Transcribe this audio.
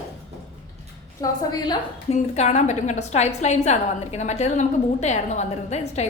Close വ്യൂവിൽ നിങ്ങൾക്ക് കാണാൻ പറ്റും കേട്ടോ. സ്ട്രൈപ്സ് ലൈൻസ് ആണ് വന്നിരിക്കുന്നത്. മറ്റേത് നമുക്ക് ബൂട്ടയായിരുന്നു വന്നിരുന്നത്. സ്ട്രൈപ്പ്.